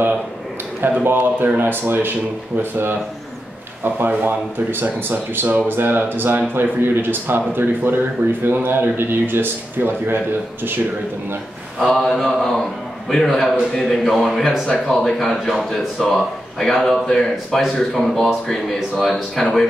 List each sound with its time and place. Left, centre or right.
1.0 s speech: right
4.1 s speech: right
11.8 s speech: centre